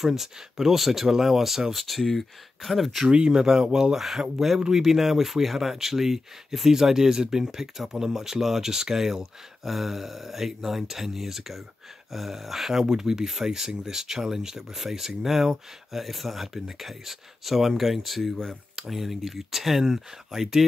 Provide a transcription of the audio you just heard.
But also to allow ourselves to kind of dream about, well, where would we be now if we had actually, if these ideas had been picked up on a much larger scale 8, 9, 10 years ago? How would we be facing this challenge that we're facing now if that had been the case? So I'm going to give you 10 ideas.